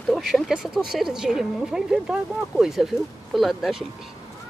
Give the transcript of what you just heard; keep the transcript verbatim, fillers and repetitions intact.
Tô achando que essa touceira de jerimum vai inventar alguma coisa, viu? Pro lado da gente.